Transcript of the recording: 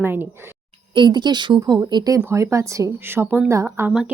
জানায়নি। এইদিকে শুভ এটাই ভয় পাচ্ছে, স্বপনদা আমাকে।